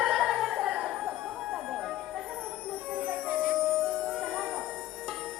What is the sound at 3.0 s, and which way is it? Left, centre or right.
Music, right.